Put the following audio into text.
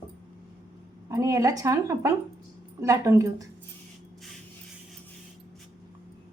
आणि याला छान आपण लाटून घेऊ.